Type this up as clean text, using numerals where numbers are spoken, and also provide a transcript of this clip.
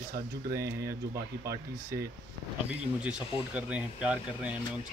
साथ जुड़ रहे हैं या जो बाकी पार्टी से अभी मुझे सपोर्ट कर रहे हैं, प्यार कर रहे हैं, मैं उन।